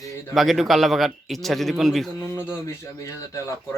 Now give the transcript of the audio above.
বাকিটুকু আল্লাহ পাকার ইচ্ছা। যদি কোন ন্যূনতম 20,000 টাকা লাভ করা।